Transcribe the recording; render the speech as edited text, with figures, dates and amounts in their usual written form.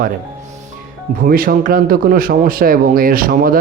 পারেন। ভূমি সংক্রান্ত কোনো সমস্যা এবং এর সমাধান।